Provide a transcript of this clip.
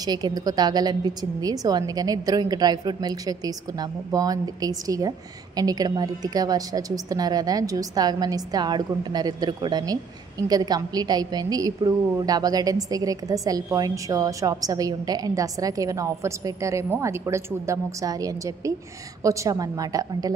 షేక్ ఎందుకో తాగాలనిపించింది. సో అందుకని ఇద్దరు ఇంకా dry fruit milk shake తీసుకున్నాము. బాగుంది టేస్టీగా. అండ్ ఇక్కడ మా రితిక వర్ష చూస్తున్నారు కదా, జ్యూస్ తాగమని ఇస్తే ఆడుకుంటున్నారు ఇద్దరు కూడాని. ఇంకా అది కంప్లీట్ అయిపోయింది. ఇప్పుడు డాబా గార్డెన్స్ దగ్గరే కదా cell point shops అవి ఉంటాయి. అండ్ దసరాకి ఏమైనా ఆఫర్స్ పెట్టారేమో అది కూడా చూద్దాం ఒకసారి అని చెప్పి వచ్చామన్నమాట. అంటే.